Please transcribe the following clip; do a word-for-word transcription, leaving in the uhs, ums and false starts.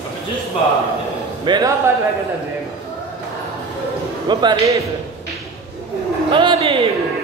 Melhor parte do Recanto das Emas. Compareça. Olá, amigo.